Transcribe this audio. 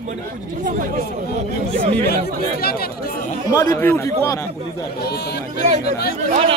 Madiputy iko wapi? Uliza dogo kama hajaiona.